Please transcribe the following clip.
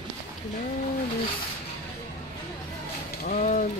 Look at all this. All